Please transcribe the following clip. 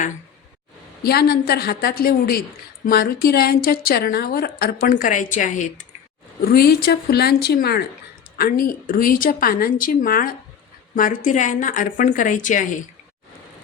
यानंतर हातातले उडीद मारुतीरायांच्या चरणावर अर्पण करायचे आहेत. रुईच्या फुलांची माळ आणि रुईच्या पानांची माळ मारुतीरायांना अर्पण करायची आहे.